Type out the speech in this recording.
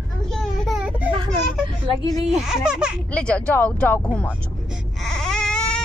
लगी नहीं है। ले जाओ जाओ जाओ घूमो जाओ।